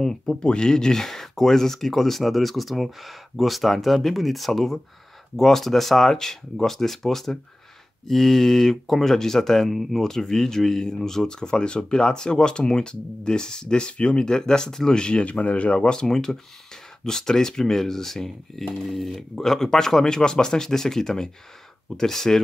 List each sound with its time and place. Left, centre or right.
0.0 s speech: centre
15.2 s speech: left; by 22.4 s centre